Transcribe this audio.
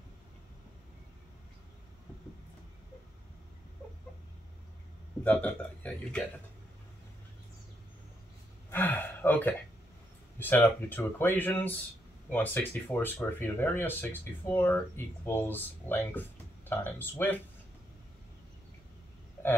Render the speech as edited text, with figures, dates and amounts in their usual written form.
Dot, dot, dot. Yeah, you get it. Okay. You set up your two equations. You want 64 square feet of area. 64 equals length times width.